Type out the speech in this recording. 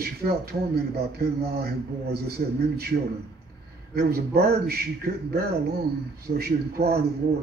She felt tormented by Peninnah and boys. They had many children. It was a burden she couldn't bear alone, so she inquired of the Lord.